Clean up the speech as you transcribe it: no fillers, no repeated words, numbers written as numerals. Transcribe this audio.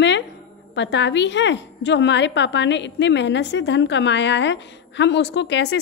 पता भी है जो हमारे पापा ने इतने मेहनत से धन कमाया है, हम उसको कैसे।